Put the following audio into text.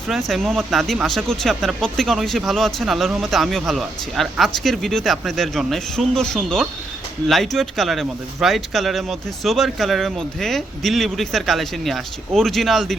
Friends, আমি মোহাম্মদ নাদিম। আশা করছি আপনারা প্রত্যেকে অনেক বেশি ভালো আছেন। আল্লাহর রহমতে আমিও ভালো আছি। আর আজকের ভিডিওতে আপনাদের জন্য সুন্দর সুন্দর লাইট ওয়েট কালারের মধ্যে, ব্রাইট কালারের মধ্যে, সোবার কালারের মধ্যে দিল্লি বুটিক্সের কালেকশন নিয়ে আসছি। অরিজিনাল।